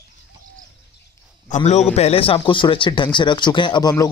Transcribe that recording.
हम लोग पहले सांप को सुरक्षित ढंग से रख चुके हैं। अब हम लोग।